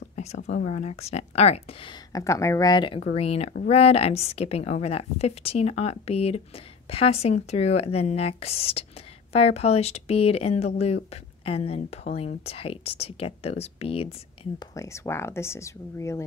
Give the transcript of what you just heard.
Flip myself over on accident. All right, I've got my red, green, red. I'm skipping over that 15-aught bead, passing through the next fire polished bead in the loop, and then pulling tight to get those beads in place. Wow, this is really